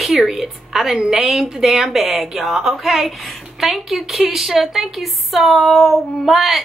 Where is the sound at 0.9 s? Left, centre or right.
Centre.